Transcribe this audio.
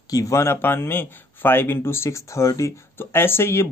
कि 1 अपान में 5 इंटू 6 30। तो ऐसे ये।